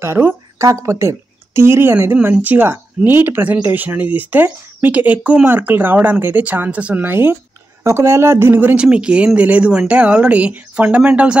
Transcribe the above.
కాకపోతే థియరీ అనేది మంచిగా నీట్ ప్రజెంటేషన్ అనేది ఇస్తే మీకు ఎక్కువ మార్కులు రావడానికి అయితే ఛాన్సెస్ ఉన్నాయి. ఒకవేళ దీని గురించి మీకు ఏం తెలియదు అంటే ఆల్రెడీ ఫండమెంటల్స్.